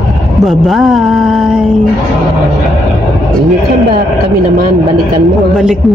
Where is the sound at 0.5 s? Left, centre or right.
Centre.